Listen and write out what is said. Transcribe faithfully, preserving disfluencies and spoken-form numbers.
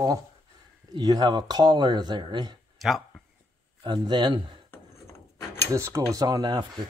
You have a collar there, eh? Yeah. And then this goes on after.